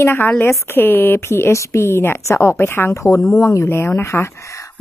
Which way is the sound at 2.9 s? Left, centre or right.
Left.